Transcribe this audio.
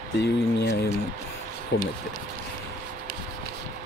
っていう意味合いも込めて。